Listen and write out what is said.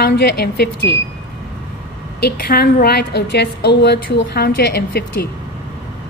250. It can't write address over 250.